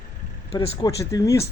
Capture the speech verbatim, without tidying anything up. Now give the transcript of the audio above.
Перескочити в місто.